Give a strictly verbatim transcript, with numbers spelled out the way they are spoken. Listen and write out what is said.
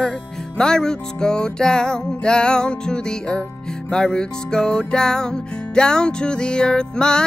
My roots go down, down to the earth. My roots go down, down to the earth. My